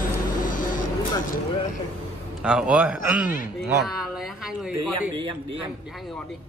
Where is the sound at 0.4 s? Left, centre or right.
Left.